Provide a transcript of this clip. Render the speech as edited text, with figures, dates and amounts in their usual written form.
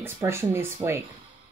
Expression this week.